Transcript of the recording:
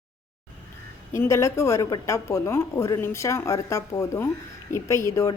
இந்தளவுக்கு வறுபட்டால் போதும். ஒரு நிமிஷம் வறுத்தா போதும். இப்போ இதோடு.